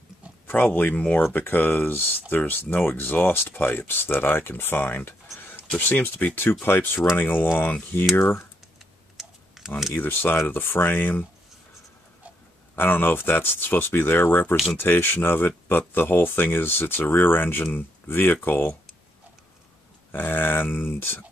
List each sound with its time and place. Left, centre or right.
0.5 s speech: left
1.2 s speech: left
9.1 s tick-tock: centre
9.9 s speech: left
12.7 s speech: left
20.1 s speech: left